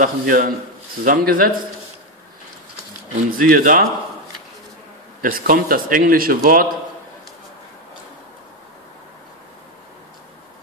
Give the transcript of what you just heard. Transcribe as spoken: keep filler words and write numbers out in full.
Sachen hier zusammengesetzt. Und siehe da, es kommt das englische Wort.